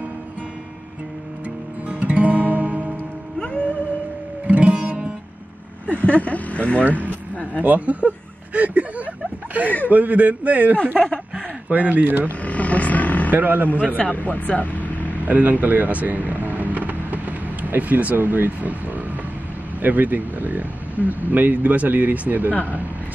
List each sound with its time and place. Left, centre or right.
1.9 s music: right
3.3 s music: left
4.5 s music: right
5.9 s vehicle: left
6.9 s a sound: left
7.6 s speech: right
12.3 s vehicle: left
13.3 s speech: right
13.9 s speech: left
15.2 s vehicle: right
17.6 s speech: right
19.8 s speech: right